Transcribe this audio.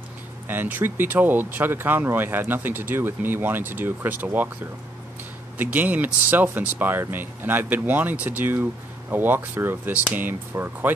And truth be told, Chuggaaconroy had nothing to do with me wanting to do a Crystal walkthrough. The game itself inspired me, and I've been wanting to do a walkthrough of this game for quite